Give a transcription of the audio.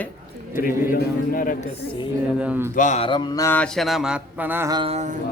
త్రివిధం నరకస్యేదం ద్వారం నాశనమాత్మనః.